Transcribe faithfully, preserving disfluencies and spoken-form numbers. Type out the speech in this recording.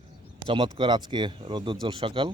চমৎকার আজকে রৌদ্রোজ্জ্বল সকাল।